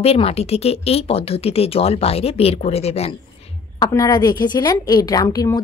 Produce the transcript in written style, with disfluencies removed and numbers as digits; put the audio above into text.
টবের মাটি থেকে এই পদ্ধতিতে জল বাইরে বের করে দেবেন। আপনারা দেখেছিলেন এই ড্রামটির মধ্যে।